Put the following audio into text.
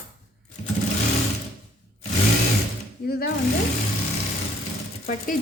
இதுதான் வந்து பட்டி.